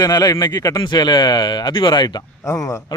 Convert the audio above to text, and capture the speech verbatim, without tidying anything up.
அதனால இன்னைக்கு கட்டன் சேலை அதிபர் ஆயிட்டான். ஆமா.